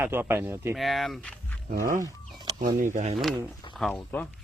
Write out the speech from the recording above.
ทั่วไปเนี่ยติ แม่น เออ วันนี้ก็ให้มันเข้าตัว